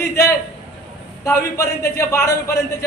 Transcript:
जे 10वी पर्यंतचे, 12वी पर्यंतचे.